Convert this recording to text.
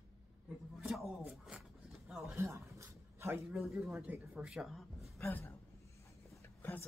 Take the first shot. Oh. Oh, you really did want to take the first shot, huh? Pass out. Pass.